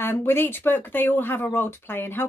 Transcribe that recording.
With each book, they all have a role to play in helping